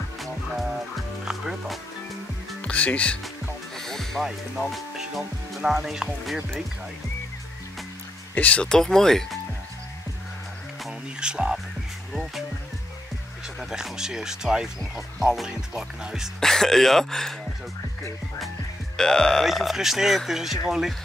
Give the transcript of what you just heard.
Dan gebeurt dat. Precies. Kan, dat hoort erbij. En dan, als je dan daarna ineens gewoon weer beet krijgt. Is dat toch mooi? Ja. Ik heb gewoon nog niet geslapen. Ik ben verrot, jongen. Ik zat net echt gewoon serieus te twijfelen om gewoon alles in te pakken naar huis te gaan. Ja? Ja, dat is ook kut gewoon. Ja. Weet je hoe frustrerend het is als je gewoon ligt